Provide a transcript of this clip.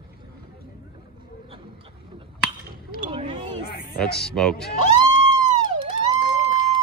That's smoked.